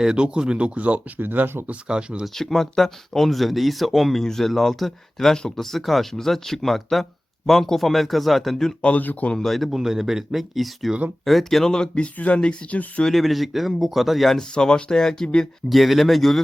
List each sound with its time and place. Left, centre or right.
0.0 s speech: right
1.2 s speech: right
1.9 s speech: right
2.3 s speech: centre
4.2 s speech: centre
9.0 s speech: left
9.4 s speech: centre
9.7 s speech: centre
11.6 s speech: centre
11.9 s speech: left
13.1 s speech: centre
14.5 s speech: left
15.7 s speech: centre